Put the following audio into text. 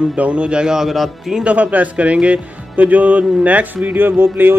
Down हो जाएगा। अगर आप 3 दफ़ा प्रेस करेंगे तो जो नेक्स्ट वीडियो है वो प्ले हो।